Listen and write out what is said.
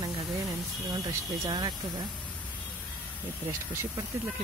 ನಂಗೆ ಅದೇ ನೆನೆಸ್ಕೊಂಡ್ರೆ ಎಷ್ಟು ಬೇಜಾರಾಗ್ತದೆ. ಇದ್ರೆ ಎಷ್ಟು ಖುಷಿ ಪಡ್ತಿದ್ಲಕ್ಕಿ.